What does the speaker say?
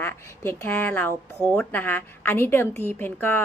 เพียงแค่เราโพสต์นะคะ อันนี้เดิมทีเพนก็